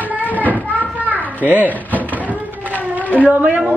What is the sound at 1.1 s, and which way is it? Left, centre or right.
Children playing, left.